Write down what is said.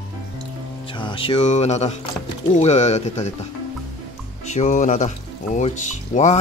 자, 시원하다. 오, 야야야, 됐다 됐다. 시원하다. 옳지. 와.